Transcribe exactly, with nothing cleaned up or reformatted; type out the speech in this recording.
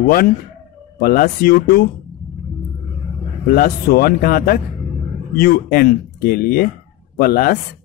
One plus U two plus one कहाँ तक, U N के लिए प्लस।